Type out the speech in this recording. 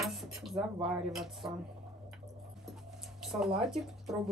Завариваться. Салатик. Пробуем.